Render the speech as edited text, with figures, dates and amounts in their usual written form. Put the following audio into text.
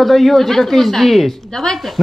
Продаете, как и здесь. Давайте.